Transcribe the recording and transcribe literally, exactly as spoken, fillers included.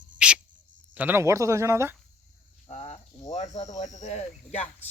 ಚಂದ್ರನ ಓಡ್ಸೋ ಸಂಜಣ ಅದ. ಓಡ್ಸೋದು ಹೋಯ್ತದೆ ಯಾ.